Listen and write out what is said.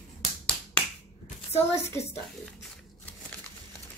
So let's get started.